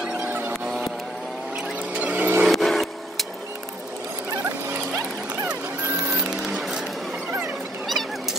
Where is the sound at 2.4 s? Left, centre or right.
Centre.